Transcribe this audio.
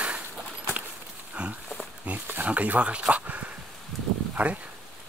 うん、なんか岩が、あれ？